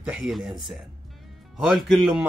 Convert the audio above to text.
تحيي الإنسان. هول كلهم.